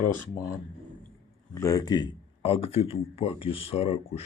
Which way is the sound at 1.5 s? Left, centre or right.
Centre.